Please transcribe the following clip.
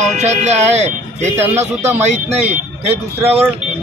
वंशातले आहे हे त्यांनासुद्धा माहीत नाही. ते दुसऱ्यावर.